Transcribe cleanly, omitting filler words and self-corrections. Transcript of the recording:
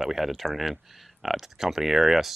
That we had to turn in to the company area.